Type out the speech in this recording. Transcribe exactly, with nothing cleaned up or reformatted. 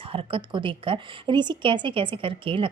हरकत को देखकर ऋषि कैसे कैसे करके।